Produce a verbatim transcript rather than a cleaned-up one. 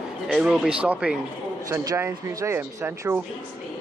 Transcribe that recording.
It will be stopping Saint James Museum, Central.